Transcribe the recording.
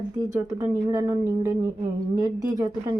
দিয়ে যতটা নিংড়ানো নিংড়ে, নেট দিয়ে যতটা।